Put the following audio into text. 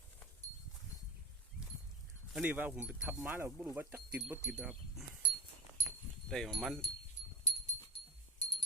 อันนี้ว่าผมไปทับมาแล้วไม่รู้ว่าจักติดบ่ติดนะครับ ได้ประมาณ